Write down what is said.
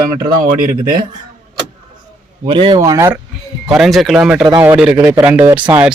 Kilometre தான் ஓடி இருக்குது. ஒரே ஓனர், குறைஞ்ச கிலோமீட்டர் தான் ஓடி இருக்குது. இப்போ 2 வருஷம் ஆயிடுச்சு.